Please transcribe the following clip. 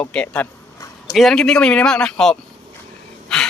แกะทัน โอเคฉะนั้นคลิปนี้ก็ไม่มีอะไรมากนะหอบ